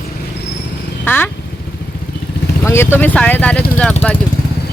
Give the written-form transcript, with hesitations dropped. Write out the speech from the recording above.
हा, मग येतो मी 10:30 तुमचा डब्बा घेऊन.